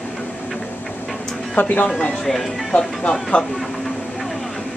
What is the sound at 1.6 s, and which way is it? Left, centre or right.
Speech, left.